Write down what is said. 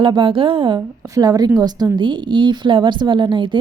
బాగా ఫ్లవరింగ్ వస్తుంది. ఈ ఫ్లవర్స్ వలన అయితే.